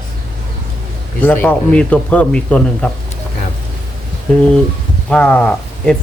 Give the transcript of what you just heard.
พิเศษ แล้วก็มีตัวเพิ่มอีกตัวหนึ่งครับ ครับ คือถ้า